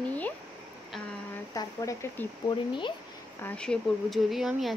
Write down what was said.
নিয়ে আর তারপরে একটা টিপ পরে নিয়ে আর শুয়ে পড়বো। যদিও আমি।